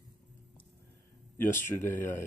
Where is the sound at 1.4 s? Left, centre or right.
Centre.